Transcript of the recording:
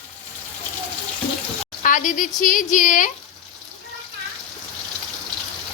আর দিয়ে দিচ্ছি জিরে।